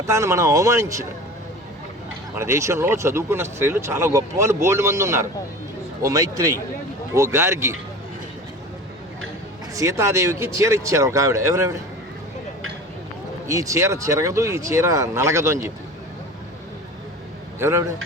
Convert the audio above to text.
మతాన్ని మనం అవమానించినట్టు. మన దేశంలో చదువుకున్న స్త్రీలు చాలా గొప్ప వాళ్ళు బోల్డు మంది ఉన్నారు. ఓ మైత్రేయి, ఓ గార్గి. సీతాదేవికి చీర ఇచ్చారు ఒక ఆవిడ. ఎవరావిడ? ఈ చీర చిరగదు, ఈ చీర నలగదు అని చెప్పి. ఎవరావిడ?